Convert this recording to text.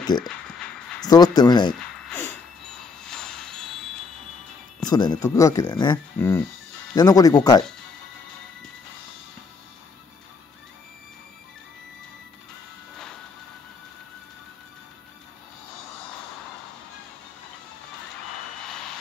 家。揃ってもいない。そうだよね。徳川家だよね。うん。で、残り5回。